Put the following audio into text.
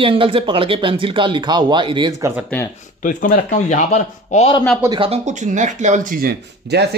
Angle से पकड़ के पेंसिल का लिखा हुआ इरेज कर सकते हैं। तो इसको मैं रखता हूं यहां पर और अब मैं आपको दिखाता हूं कुछ नेक्स्ट लेवल चीजें, जैसे।